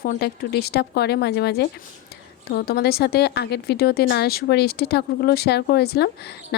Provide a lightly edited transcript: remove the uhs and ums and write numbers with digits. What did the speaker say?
ফোনটা একটু ডিস্টার্ব করে মাঝে মাঝে। তো তোমাদের সাথে আগের ভিডিওতে নারায়ণসুপার ইষ্টি ঠাকুরগুলো শেয়ার করেছিলাম।